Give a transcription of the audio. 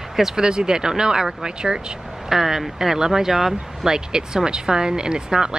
Because for those of you that don't know, I work at my church, and I love my job. Like, it's so much fun, and it's not